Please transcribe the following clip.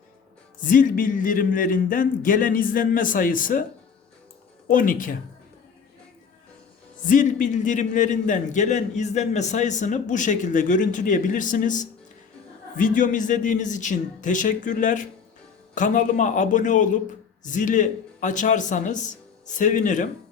Zil bildirimlerinden gelen izlenme sayısı 12. Zil bildirimlerinden gelen izlenme sayısını bu şekilde görüntüleyebilirsiniz. Videomu izlediğiniz için teşekkürler. Kanalıma abone olup zili açarsanız sevinirim.